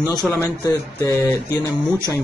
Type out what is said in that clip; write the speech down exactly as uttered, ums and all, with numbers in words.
No solamente te tiene mucha